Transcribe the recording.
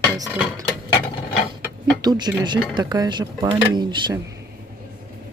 Стоит. И тут же лежит такая же поменьше.